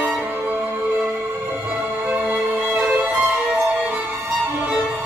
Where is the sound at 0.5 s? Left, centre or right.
Centre.